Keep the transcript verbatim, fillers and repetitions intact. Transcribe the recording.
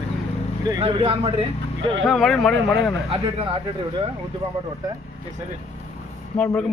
Video on ಮಾಡ್ರಿ. ಹಾಂ, ಮಾಡಿ ಮಾಡಿ ಮಾಡಿ ನಾನು. ಅಡ್ಡಿಡ್ರಿ ಅಡ್ಡಿಡ್ರಿ, ವಿಡಿಯೋ ಉದ್ದ ಮಾಡ್ರಿ ಒಟ್ಟೆ. ಸರಿ. ಮಾಡಿ.